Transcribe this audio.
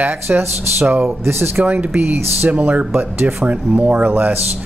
Axis, so this is going to be similar but different, more or less.